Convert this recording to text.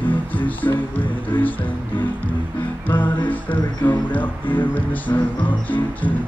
To say where they stand it, but it's very cold out here in the snow, marching to.